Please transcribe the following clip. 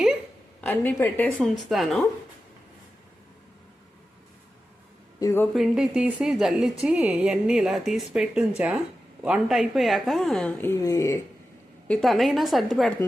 అన్నీ పెట్టేసి ఉంచుతాను. ఇదిగో పిండి తీసి జల్లిచ్చి ఇవన్నీ ఇలా తీసి పెట్టుంచా. వంట అయిపోయాక ఇవి తనైనా సర్ది పెడుతుంది.